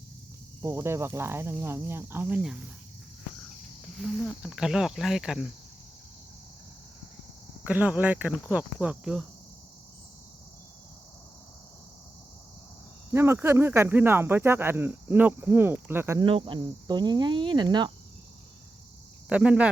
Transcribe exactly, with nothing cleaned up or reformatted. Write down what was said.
ปลูกได้บักหลายหนึ่งหน่อยมันยังเอามันหยังล่ะ อันกระลอกไล่กัน กระลอกไล่กันควกควกอยู่ นี่มาขึ้นคือกันพี่น้องบ่จักอันนกฮูกแล้วก็นกอันตัวใหญ่ๆนั่นเนาะ แต่มันว่า